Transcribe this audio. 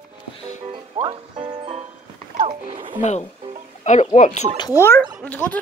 No. I don't want to tour. Let's go to